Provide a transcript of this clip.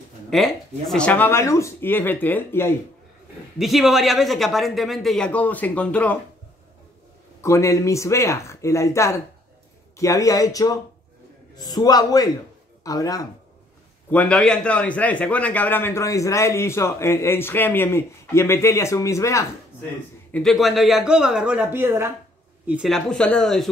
¿Eh? Se llamaba Luz y es Betel, y ahí. Dijimos varias veces que aparentemente Jacob se encontró con el Mizbeach, el altar que había hecho su abuelo, Abraham, cuando había entrado en Israel. ¿Se acuerdan que Abraham entró en Israel y hizo en Shem y en Betel y hace un Mizbeach? Sí, sí. Entonces cuando Jacob agarró la piedra y se la puso al lado de su